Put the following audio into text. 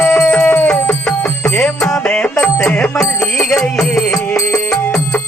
ஏ மாமேம்பத்தே மல்லிகையே.